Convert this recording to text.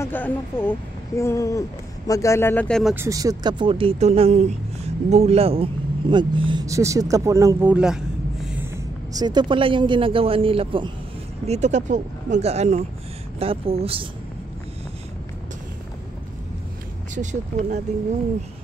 Ano po, oh, yung maglalagay, magsushoot ka po dito ng bola, oh. Magsushoot ka po ng bola. So ito pala yung ginagawa nila po. Dito ka po mag-ano, tapos sushoot po natin yung.